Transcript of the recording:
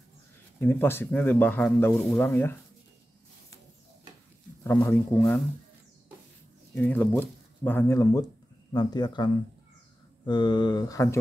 Ini plastiknya dari bahan daur ulang ya, ramah lingkungan. Ini lembut, bahannya lembut, nanti akan hancur.